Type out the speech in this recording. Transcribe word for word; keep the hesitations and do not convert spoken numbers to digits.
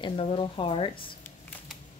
And the little hearts.